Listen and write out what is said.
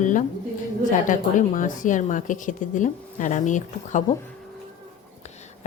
করলাম, চাটা করে মাসি আর মাকে খেতে দিলাম, আর আমি একটু খাবো।